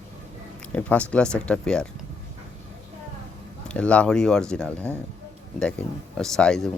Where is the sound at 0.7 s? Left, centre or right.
Centre.